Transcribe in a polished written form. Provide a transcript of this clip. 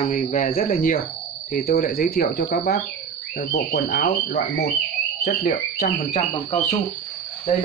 Về rất là nhiều thì tôi lại giới thiệu cho các bác bộ quần áo loại 1, chất liệu 100% bằng cao su. Đây.